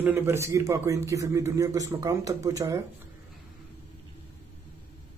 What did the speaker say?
जिन्होंने बरसगीर पाक हिंद की फिल्मी दुनिया को इस मकाम तक पहुंचाया।